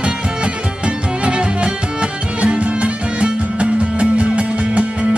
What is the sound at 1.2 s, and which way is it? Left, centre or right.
Music, right.